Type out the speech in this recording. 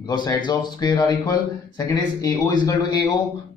Because sides of square are equal. Second is AO is equal to AO.